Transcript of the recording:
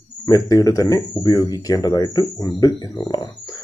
Method തന്നെ ഉപയോഗിക്കേണ്ടതായിട്ട് ഉണ്ട് എന്നുള്ളതാണ്.